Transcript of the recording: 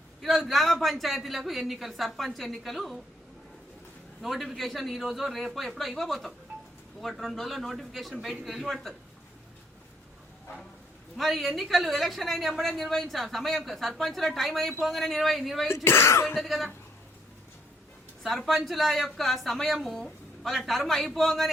ఈరోజు గ్రామ పంచాయతీలకు ఎన్నికలు, సర్పంచ్ ఎన్నికలు నోటిఫికేషన్ ఈరోజు రేపో ఎప్పుడో ఇవ్వబోతాం. 1-2 రోజుల్లో నోటిఫికేషన్ బయటికి వెళ్ళబడుతుంది. మరి ఎన్నికలు ఎలక్షన్ అయిన ఎంబడే నిర్వహించాలి. సమయం సర్పంచుల టైం అయిపోగానే నిర్వహించి అయిపోయింది కదా. సర్పంచుల యొక్క సమయము వాళ్ళ టర్మ్ అయిపోగానే.